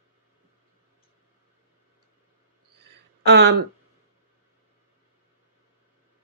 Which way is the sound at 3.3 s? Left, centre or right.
Right.